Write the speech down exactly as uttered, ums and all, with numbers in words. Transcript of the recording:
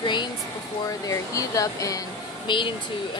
Grains before they're heated up and made into.